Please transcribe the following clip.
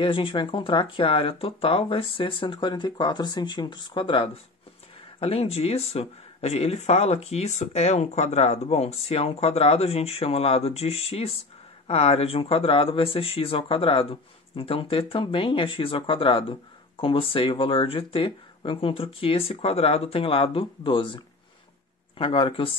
E a gente vai encontrar que a área total vai ser 144 centímetros quadrados. Além disso, ele fala que isso é um quadrado. Bom, se é um quadrado, a gente chama o lado de x, a área de um quadrado vai ser x ao quadrado. Então, t também é x ao quadrado. Como eu sei o valor de t, eu encontro que esse quadrado tem lado 12. Agora que eu